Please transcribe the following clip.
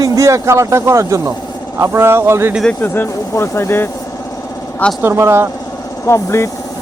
দিয়ে কালারটা করার জন্য। আপনারা অলরেডি দেখতেছেন উপরের সাইডে আস্তর মারা কমপ্লিট।